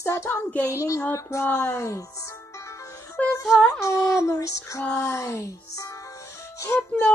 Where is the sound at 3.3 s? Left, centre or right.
Left.